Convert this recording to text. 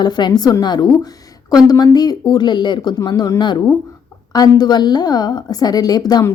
వాళ్ళ ఫ్రెండ్స్ ఉన్నారు. కొంతమంది ఊర్లో వెళ్ళారు, కొంతమంది ఉన్నారు. అందువల్ల సరే లేపుదాం.